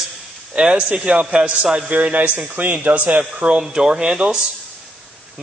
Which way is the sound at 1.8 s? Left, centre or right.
Right.